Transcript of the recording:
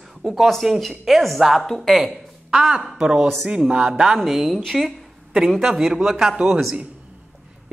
O quociente exato é aproximadamente 30,14.